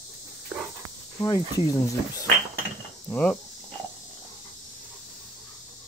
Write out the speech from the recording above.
Why are you teasing Zeus? Up.